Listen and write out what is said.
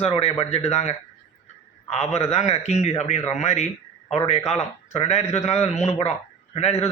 சாரோடைய budget தாங்க, அவர் தாங்க king அப்படின்ற மாதிரி அவருடைய காலம். ஸோ 2024 3 படம், 2020.